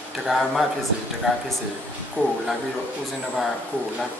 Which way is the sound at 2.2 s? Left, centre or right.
Centre.